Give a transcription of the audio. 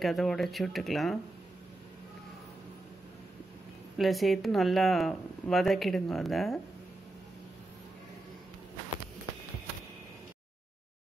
அதை உடச்சி விட்டுக்கலாம். இதில் சேர்த்து நல்லா வதக்கிடுங்க அதை.